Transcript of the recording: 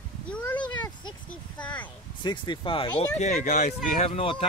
You only have 65. 65. Okay, guys, we have no time.